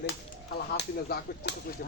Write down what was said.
শালা হাসিনা যা করছে তো করছে।